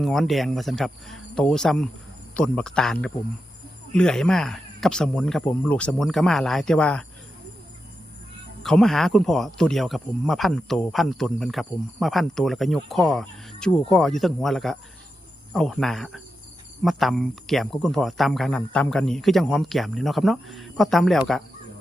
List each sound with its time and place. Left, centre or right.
0.0 s speech: centre
8.6 s speech: centre